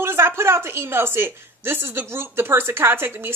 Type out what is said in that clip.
As I put out the email, said, this is the group, the person contacted me.